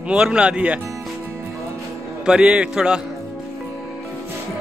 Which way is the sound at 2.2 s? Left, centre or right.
Centre.